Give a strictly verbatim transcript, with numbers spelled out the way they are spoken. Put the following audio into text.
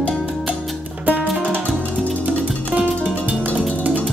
(no speech)